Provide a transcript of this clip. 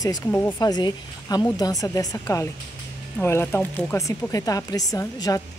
Vocês como eu vou fazer a mudança dessa cale. Ó, ela tá um pouco assim porque tava precisando, já.